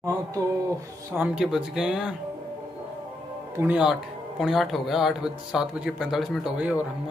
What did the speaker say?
हाँ तो शाम के बज गए हैं 7:45 हो गया, 8 बजे 7:45 हो गई और हम।